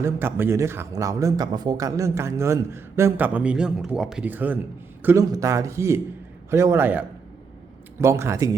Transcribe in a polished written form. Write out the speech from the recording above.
เริ่มกลับมายืนด้วยขาของเรา เริ่มกลับมาโฟกัสเรื่องการเงิน เริ่มกลับมามีเรื่องของ Two of Pentacles คือเรื่องของตาที่เขาเรียกว่าอะไรอะ มองหาสิ่ง